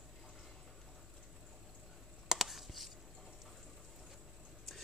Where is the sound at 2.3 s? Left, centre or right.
Centre.